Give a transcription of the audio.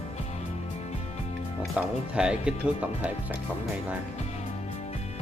Và tổng thể kích thước tổng thể của sản phẩm này là.